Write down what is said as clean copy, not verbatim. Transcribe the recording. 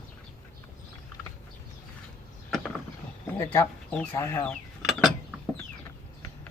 นี่ก็จับองศาฮาว